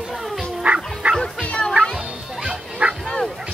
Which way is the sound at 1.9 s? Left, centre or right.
Right.